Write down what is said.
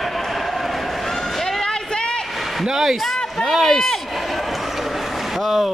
Get it, Isaac! Nice, nice. Oh.